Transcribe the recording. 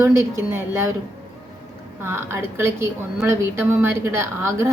കൊണ്ടിരിക്കുന്ന എല്ലാവരും അടുക്കളയ്ക്ക് നമ്മളെ വീട്ടമ്മമാർക്കിടെ ആഗ്രഹം.